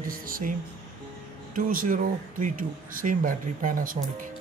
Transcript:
It is the same 2032, same battery, Panasonic.